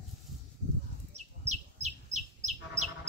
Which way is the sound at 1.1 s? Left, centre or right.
Right.